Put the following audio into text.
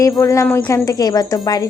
বললাম ওইখান থেকে। এবার তো বাড়ি।